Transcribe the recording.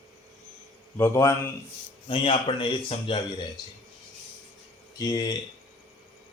ભગવાન અહીંયા આપણને એ જ સમજાવી રહ્યા છે કે.